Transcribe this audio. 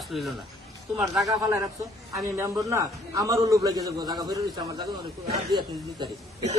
লইল না, তোমার জায়গা ফালাই রাখছো, আমি মেম্বার না, আমারও লোভ লাগে যাবো, জায়গা ফেরে দিচ্ছে আমার জায়গা অনেক আর দিয়ে তুমি দিতে।